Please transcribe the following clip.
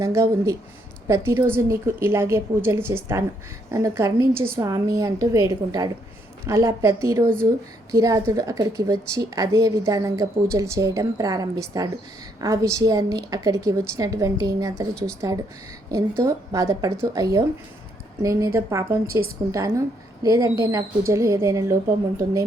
ఉంది. ప్రతిరోజు నీకు ఇలాగే పూజలు చేస్తాను, నన్ను కరుణించు స్వామి అంటూ వేడుకుంటాడు. అలా ప్రతిరోజు కిరాతుడు అక్కడికి వచ్చి అదే విధానంగా పూజలు చేయడం ప్రారంభిస్తాడు. ఆ విషయాన్ని అక్కడికి వచ్చినటువంటి అతను చూస్తాడు. ఎంతో బాధపడుతూ, అయ్యో నేనేదో పాపం చేసుకుంటాను, లేదంటే నా పూజలో ఏదైనా లోపం ఉంటుంది.